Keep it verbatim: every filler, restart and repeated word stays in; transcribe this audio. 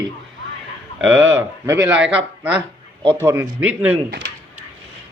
เออ ไม่เป็นไรครับนะ อดทนนิดนึง